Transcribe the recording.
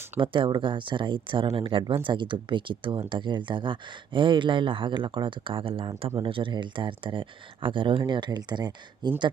ಮತ್ತು ಆ ಹುಡುಗ, ಸರ್ 5,000 ನನಗೆ ಅಡ್ವಾನ್ಸ್ ಆಗಿ ದುಡ್ಡು ಬೇಕಿತ್ತು ಅಂತ ಕೇಳಿದಾಗ, ಏ ಇಲ್ಲ ಇಲ್ಲ ಹಾಗೆಲ್ಲ ಕೊಡೋದಕ್ಕಾಗಲ್ಲ ಅಂತ ಮನೋಜವ್ರು ಹೇಳ್ತಾ ಇರ್ತಾರೆ. ಆಗ ರೋಹಿಣಿಯವ್ರು ಹೇಳ್ತಾರೆ, ಇಂಥ.